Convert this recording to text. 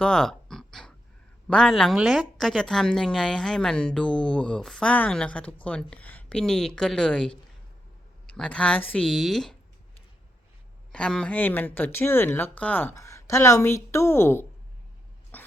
ก็ บ้านหลังเล็กก็จะทำยังไงให้มันดูฟ้างนะคะทุกคน พี่นีก็เลย มาทาสี ทำให้มันสดชื่นแล้วก็ถ้าเรามีตู้